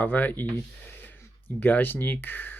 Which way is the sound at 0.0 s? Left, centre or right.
Left.